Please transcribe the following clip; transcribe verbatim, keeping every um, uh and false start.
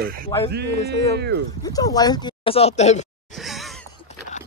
Light skin as hell. Deal. Get your light skin ass off that.